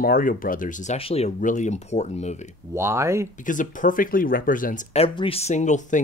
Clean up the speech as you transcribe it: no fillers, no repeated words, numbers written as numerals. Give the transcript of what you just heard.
Mario Brothers is actually a really important movie. Why? Because it perfectly represents every single thing.